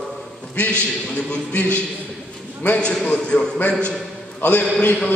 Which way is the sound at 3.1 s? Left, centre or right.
Centre.